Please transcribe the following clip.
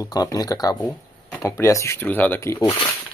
Campina que acabou. Comprei essa extrusada aqui. Oh.